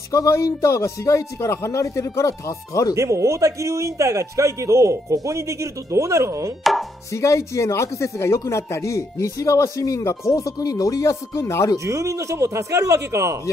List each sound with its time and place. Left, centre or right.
0.1 s speech: left
3.0 s a man's voice: right
6.6 s chopping: centre
7.1 s speech: left
11.8 s a man's voice: right